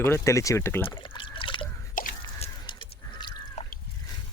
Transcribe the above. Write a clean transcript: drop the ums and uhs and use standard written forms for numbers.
கூட தெளித்து விட்டுக்கலாம்.